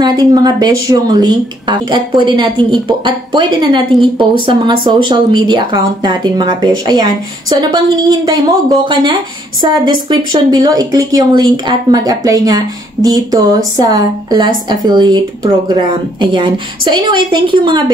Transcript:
Natin, mga besh, yung link at pwede na nating i-post sa mga social media account natin, mga besh. Ayan. So ano pang hinihintay mo? Go ka na sa description below, i-click yung link at mag-apply nga dito sa Last Affiliate Program. Ayan. So anyway, thank you, mga